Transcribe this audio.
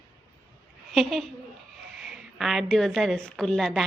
8 दिवस झाले स्कूलला.